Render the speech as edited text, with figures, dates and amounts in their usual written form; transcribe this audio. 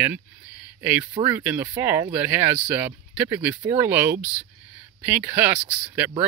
A fruit in the fall that has typically four lobes, pink husks that